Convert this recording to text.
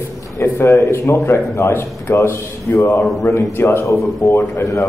If it's not recognized because you are running TLS over port, I don't know,